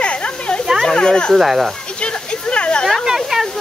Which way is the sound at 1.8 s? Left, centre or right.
Left.